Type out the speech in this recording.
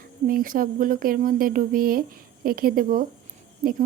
আমি সবগুলোকে এর মধ্যে ডুবিয়ে রেখে দেবো। দেখুন।